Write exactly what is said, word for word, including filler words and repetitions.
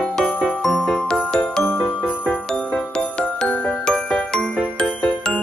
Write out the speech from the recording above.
(no speech)